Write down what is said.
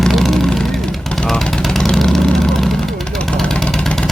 아.